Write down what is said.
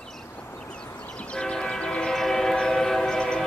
(no speech)